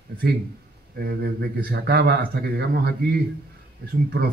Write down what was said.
En fin, desde que se acaba hasta que llegamos aquí es un proceso.